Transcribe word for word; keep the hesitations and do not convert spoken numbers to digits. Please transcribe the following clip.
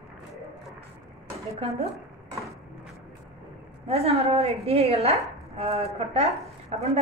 ଦେଖନ୍ତୁ, ବାସ୍ ଆମର ରେଡ଼ି ହେଇଗଲା ଖଟା। ଆପଣ।